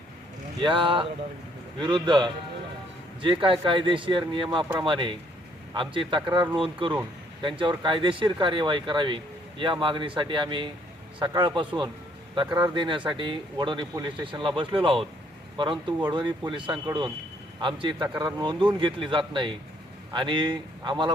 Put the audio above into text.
या विरुद्ध जे काय कायदेशीर नियमाप्रमाणे आमची तक्रार नोंद करून त्यांच्यावर कायदेशीर कार्यवाही करावी या मागणीसाठी आम्ही सकाळपासून तक्रार देण्यासाठी वडवणी पोलीस स्टेशनला बसलेलो आहोत. परंतु वडवणी पोलिसांकडून आमची तक्रार नोंदवून घेतली जात नाही आणि आम्हाला.